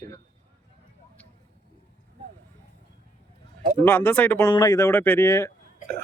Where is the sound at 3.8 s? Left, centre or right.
Centre.